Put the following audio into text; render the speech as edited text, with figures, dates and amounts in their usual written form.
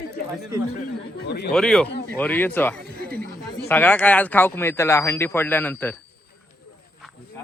Oreo, ओरिओचो सगळा काय आज खाऊक मिळतला हंडी फोडल्यानंतर.